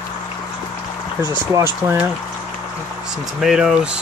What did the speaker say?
Here's a squash plant, some tomatoes.